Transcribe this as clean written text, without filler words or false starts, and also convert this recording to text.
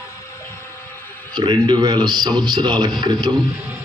2000 సంవత్సరాల క్రితం.